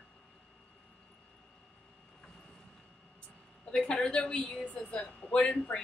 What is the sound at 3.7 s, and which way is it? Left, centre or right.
A woman's voice, centre.